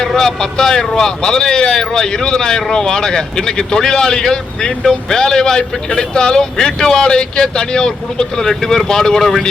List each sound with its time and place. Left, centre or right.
0.2 s speech: centre